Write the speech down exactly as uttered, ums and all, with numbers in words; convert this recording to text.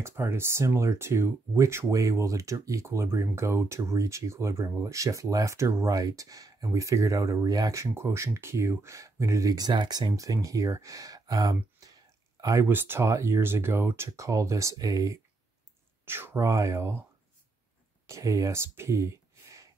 Next part is similar to which way will the equilibrium go to reach equilibrium? Will it shift left or right? And we figured out a reaction quotient Q. We do the exact same thing here. Um, I was taught years ago to call this a trial K S P.